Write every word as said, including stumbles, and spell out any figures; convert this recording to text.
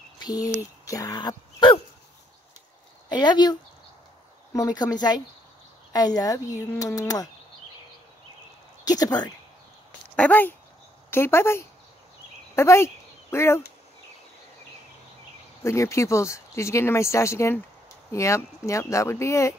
Peekaboo. I love you. Mommy, come inside. I love you. Mwah. Get the bird. Bye-bye. Okay, bye-bye. Bye-bye, weirdo. Look at your pupils. Did you get into my stash again? Yep, yep, that would be it.